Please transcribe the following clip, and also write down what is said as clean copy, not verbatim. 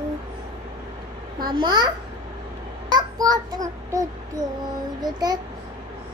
Mama.